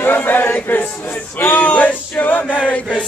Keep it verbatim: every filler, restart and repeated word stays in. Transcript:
A Merry Christmas. We wish you a Merry Christmas.